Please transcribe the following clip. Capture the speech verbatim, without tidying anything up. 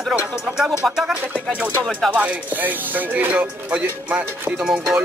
Drogas, otro clavo pa' cagarte, se cayó todo el tabaco. Ey, ey, tranquilo, oye, maldito mongol.